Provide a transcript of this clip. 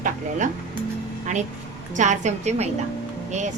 टाकलेलं आणि 4 चमचे मैदा हे.